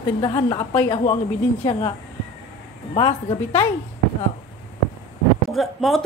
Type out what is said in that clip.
Tindahan na apay ako ang ebidensya nga mas gabitay. Mao.